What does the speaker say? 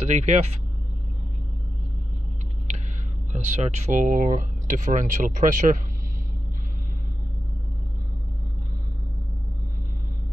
The DPF. I'm going to search for differential pressure.